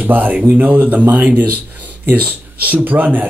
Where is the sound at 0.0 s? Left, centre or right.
Right.